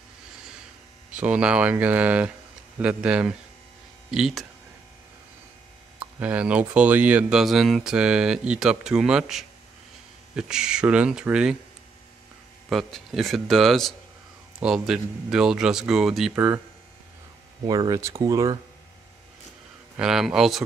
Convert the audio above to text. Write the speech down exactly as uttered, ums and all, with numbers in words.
So now I'm gonna let them eat, and hopefully it doesn't uh, eat up too much. It shouldn't really, but if it does, well, they, they'll just go deeper where it's cooler. And I'm also